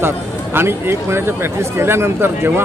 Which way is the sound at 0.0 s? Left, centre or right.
Right.